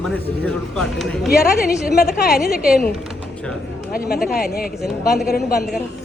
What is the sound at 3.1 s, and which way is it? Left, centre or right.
Typing, centre.